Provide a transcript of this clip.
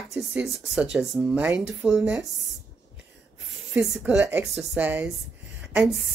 Practices such as mindfulness, physical exercise, and